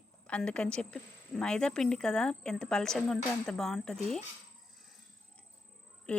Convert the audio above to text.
అందుకని చెప్పి మైదా పిండి కదా, ఎంత పలచంగా ఉంటే అంత బాగుంటుంది.